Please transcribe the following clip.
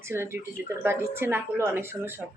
না ডিউটি যেতে, বাট ইচ্ছে না করলেও অনেক সময় সব।